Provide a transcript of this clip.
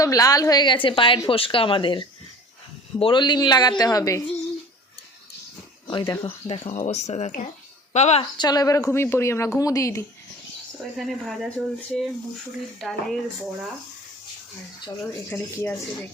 সব লাল হয়ে গেছে পায়ের ফোসকা আমাদের, বোরোলিন লাগাতে হবে। ওই দেখো দেখো অবস্থা দেখো। বাবা চলো এবারে ঘুমিয়ে পড়ি আমরা, ঘুমু দিয়ে দিই। তো এখানে ভাজা চলছে মুসুরির ডালের বড়া। আর চলো এখানে কি আছে দেখি।